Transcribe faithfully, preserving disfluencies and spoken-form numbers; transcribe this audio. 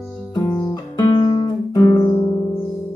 (no speech)